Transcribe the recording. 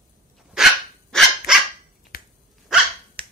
(no speech)